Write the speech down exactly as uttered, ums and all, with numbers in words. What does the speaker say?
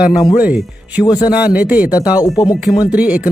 कारणामुळे शिवसेना नेते तथा उपमुख्यमंत्री एकनाथ.